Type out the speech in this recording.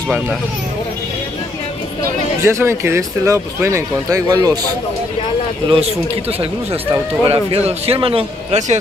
Banda. Pues ya saben que de este lado pues pueden encontrar igual los funquitos, algunos hasta autografiados. Sí, hermano, gracias.